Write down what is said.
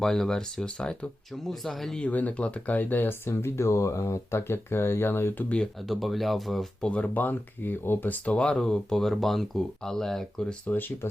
Версію сайту. Чому взагалі виникла така ідея з цим відео, так як я на Ютубі додавав в повербанк і опис товару повербанку, але користувачі